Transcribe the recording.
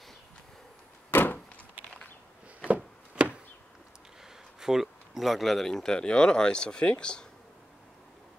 Full black leather interior, Isofix.